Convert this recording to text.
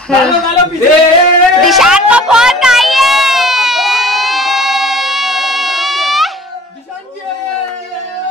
दिशान को बहुत खाइए।